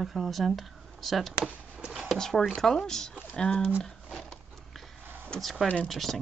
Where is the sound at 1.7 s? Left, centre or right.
Centre.